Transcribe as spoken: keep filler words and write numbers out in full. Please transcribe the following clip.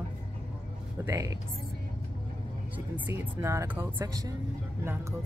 With eggs. As you can see, it's not a cold section, not a cold.